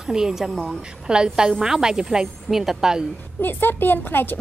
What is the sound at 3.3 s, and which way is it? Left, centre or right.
Speech, left.